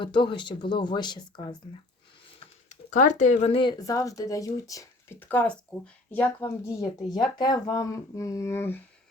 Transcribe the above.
Того, що було вище сказане. Карти, вони завжди дають підказку, як вам діяти, яке вам.